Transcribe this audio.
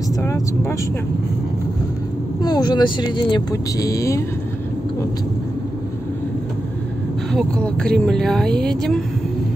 Реставрацию башню. Мы уже на середине пути. Вот. Около Кремля едем.